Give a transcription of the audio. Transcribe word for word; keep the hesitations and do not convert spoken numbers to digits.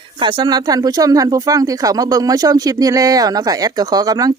ค่ะสำหรับท่านผู้ชมท่านผู้ฟังที่เขามาเบิ่งมาชมคลิปนี้แล้วเนาะค่ะแอดก็ขอกำลัง